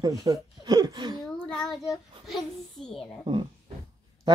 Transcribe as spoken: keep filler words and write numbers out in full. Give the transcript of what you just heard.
然后就喷血了。嗯。